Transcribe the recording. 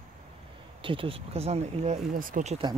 Ty, tu jest pokazane ile skoczy ten.